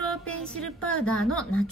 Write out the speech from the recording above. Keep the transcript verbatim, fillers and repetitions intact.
ペンシルパウダーのナチ